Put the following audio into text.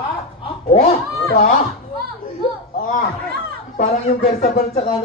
Oh! Ah! Ah! Parang yung Versabal tsaka.